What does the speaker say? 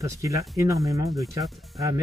Parce qu'il a énormément de cartes à mettre.